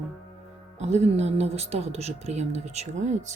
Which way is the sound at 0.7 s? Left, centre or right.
Right.